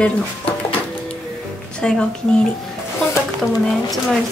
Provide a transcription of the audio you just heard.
れるの。それがお気に入り。コンタクトもね、いつもより。